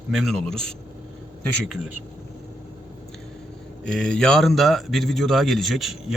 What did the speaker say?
memnun oluruz. Teşekkürler. Yarın da bir video daha gelecek.